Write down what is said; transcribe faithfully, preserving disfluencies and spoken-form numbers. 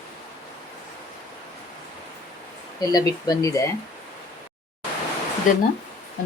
ಎಲ್ಲ ಬಿಟ್ಟು ಬಂದಿದೆ. ಇದನ್ನು.